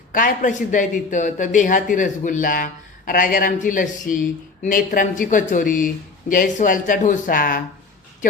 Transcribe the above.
काय प्रसिद्ध आहे तिथं? तर देहाती रसगुल्ला, राजारामची लस्सी, नेत्रामची कचोरी, जयस्वालचा डोसा.